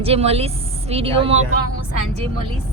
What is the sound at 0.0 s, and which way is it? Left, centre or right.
A woman's voice, centre.